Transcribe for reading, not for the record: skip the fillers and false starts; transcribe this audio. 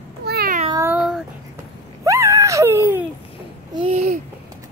Wow.